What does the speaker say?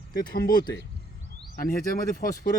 ते थांबवते. आणि ह्याच्यामध्ये फॉस्फरस.